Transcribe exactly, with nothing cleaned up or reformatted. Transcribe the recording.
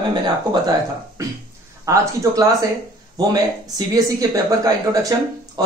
में मैंने आपको बताया था। आज की जो क्लास है वो मैं C B S E के पेपर का इंट्रोडक्शन और।